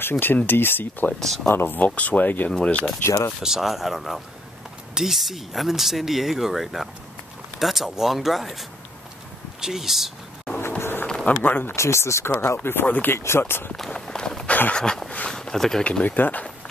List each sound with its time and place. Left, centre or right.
0.0 s speech: left
1.2 s speech: centre
1.5 s speech: left
1.8 s speech: left
2.5 s speech: centre
3.4 s speech: centre
10.8 s a sound: left
11.2 s speech: left
11.7 s speech: left
12.6 s speech: left
13.7 s run: centre
14.7 s speech: centre
15.8 s speech: left